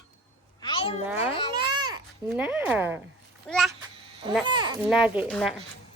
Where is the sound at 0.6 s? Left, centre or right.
Centre.